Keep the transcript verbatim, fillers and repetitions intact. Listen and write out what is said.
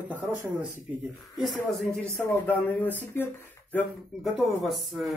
На хорошем велосипеде. Если вас заинтересовал данный велосипед, готовы вас.